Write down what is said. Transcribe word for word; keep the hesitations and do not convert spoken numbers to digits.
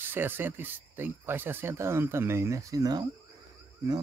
sessenta, tem quase sessenta anos também, né? Se não, não.